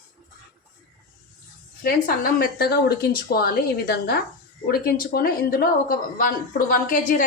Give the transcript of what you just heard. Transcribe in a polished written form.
Friends, అన్నం మెత్తగా ఉడికించుకోవాలి. ఈ విధంగా ఉడికించుకొని ఇందులో ఇప్పుడు 1 kg.